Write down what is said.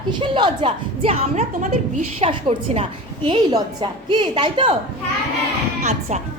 কিসের লজ্জা? যে আমরা তোমাদের বিশ্বাস করছি না, এই লজ্জা। কি তাই তো? আচ্ছা।